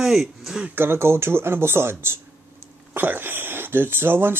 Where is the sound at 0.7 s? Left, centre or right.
Right.